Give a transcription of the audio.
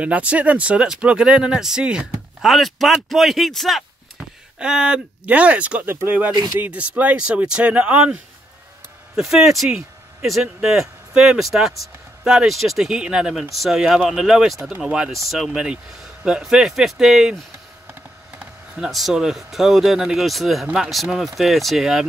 And that's it then. So let's plug it in and let's see how this bad boy heats up. Yeah, it's got the blue LED display, so we turn it on. The 30 isn't the thermostat, that is just a heating element. So you have it on the lowest. I don't know why there's so many, but 15, and that's sort of colder, and then it goes to the maximum of 30. I have